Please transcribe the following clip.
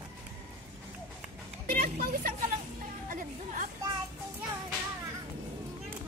Pinagpawisan ka lang agad dun up.